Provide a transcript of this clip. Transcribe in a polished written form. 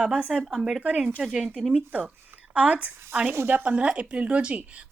बाबासाहेब आंबेडकर यांच्या जयंतीनिमित्त आज आणि उद्या 15 एप्रिल रोजी.